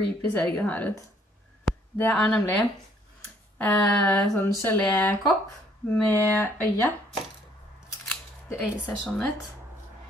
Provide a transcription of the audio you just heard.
Creepy ser ikke den her ut? Det er nemlig sånn gelékopp med øye. Det øyet ser sånn ut.